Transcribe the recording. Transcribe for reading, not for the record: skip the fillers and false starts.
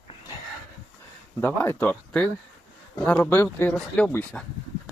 Давай, Тор, ти наробив, ти розхльобуйся.